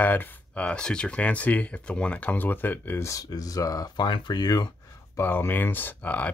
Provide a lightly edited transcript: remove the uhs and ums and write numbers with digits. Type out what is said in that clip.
Suits your fancy, if the one that comes with it is fine for you, by all means. I